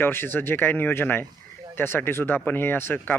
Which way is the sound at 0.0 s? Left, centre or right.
Left.